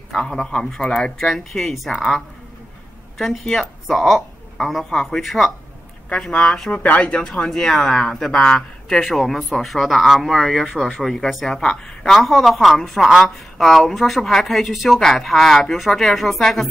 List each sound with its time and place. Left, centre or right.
0.1 s a man's voice: centre
1.1 s speech: centre
3.2 s a woman's voice: centre
6.7 s a woman's voice: left; by 16.6 s centre